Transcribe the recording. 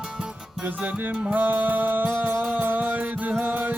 Güzelim haydi haydi.